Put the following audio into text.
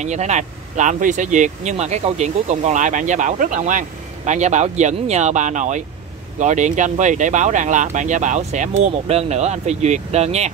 Như thế này là anh Phi sẽ duyệt. Nhưng mà cái câu chuyện cuối cùng còn lại, bạn Gia Bảo rất là ngoan, bạn Gia Bảo vẫn nhờ bà nội gọi điện cho anh Phi để báo rằng là bạn Gia Bảo sẽ mua một đơn nữa, anh Phi duyệt đơn nha.